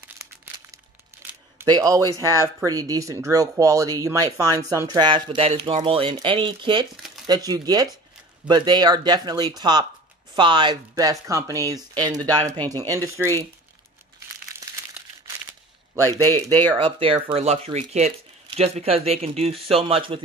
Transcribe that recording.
They always have pretty decent drill quality. You might find some trash, but that is normal in any kit that you get. But they are definitely top 5 best companies in the diamond painting industry. Like, they are up there for luxury kits just because they can do so much with